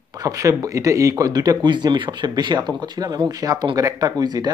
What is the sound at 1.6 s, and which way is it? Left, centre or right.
Speech, right.